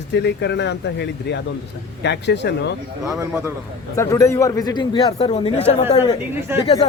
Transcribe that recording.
ಡಿಜಿಟಲೀಕರಣ ಅಂತ ಹೇಳಿದ್ರಿ, ಅದೊಂದು ಸರ್, ಟ್ಯಾಕ್ಸೇಷನ್. ಆಮೇಲೆ ಮಾತಾಡೋಣ. Sir, today you are visiting Bihar, sir. ಒಂದು ಇಂಗ್ಲೀಷಲ್ಲಿ ಮಾತಾಡಿ, DK sir.